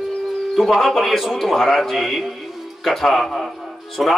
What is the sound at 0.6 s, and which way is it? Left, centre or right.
A man's voice, centre.